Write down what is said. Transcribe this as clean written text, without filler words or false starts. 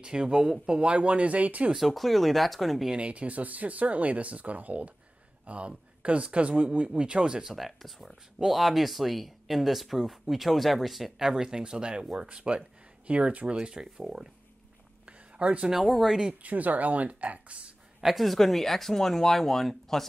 A2, but y1 is A2, so clearly that's going to be an A2, so certainly this is going to hold, because we chose it so that this works. Well, obviously, in this proof, we chose everything so that it works, but here it's really straightforward. All right, so now we're ready to choose our element x. X is going to be x1 y1 plus